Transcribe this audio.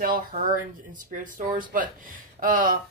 Sell her in spirit stores, but.